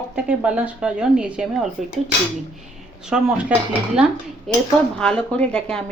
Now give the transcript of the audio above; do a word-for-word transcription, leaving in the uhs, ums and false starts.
টকটাকে balance করার জন্য নিয়েছি আমি অল্প একটু চিনি। সব মশলা দিয়ে দিলাম। এরপর ভালো করে এটাকে আমি।